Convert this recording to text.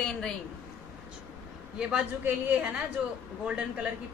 Plane रहेंगी। ये बाजू के लिए है ना, जो गोल्डन कलर की।